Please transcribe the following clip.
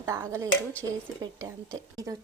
తాగలేదు, చేసి పెట్టా అంతే. ఇది.